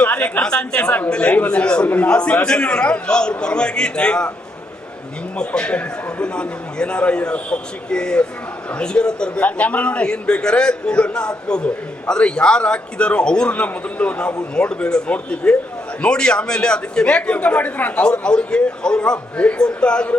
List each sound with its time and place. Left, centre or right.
0.0 s a man's voice: left
5.4 s a man's voice: centre